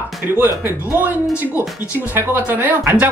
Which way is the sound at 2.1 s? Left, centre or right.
Right.